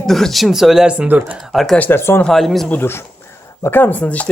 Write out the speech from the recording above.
Dur şimdi söylersin, dur. Arkadaşlar son halimiz budur. Bakar mısınız işte.